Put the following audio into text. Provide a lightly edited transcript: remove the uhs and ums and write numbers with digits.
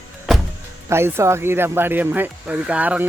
പൈസ നോക്കി അമ്പാടിയമ്മ ഒരു കാറങ്ങ്.